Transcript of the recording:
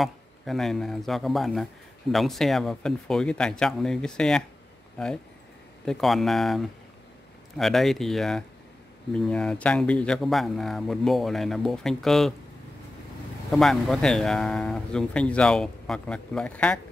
Cái này là do các bạn đóng xe và phân phối cái tải trọng lên cái xe. Đấy. Thế còn ở đây thì mình trang bị cho các bạn một bộ này là bộ phanh cơ. Các bạn có thể dùng phanh dầu hoặc là loại khác.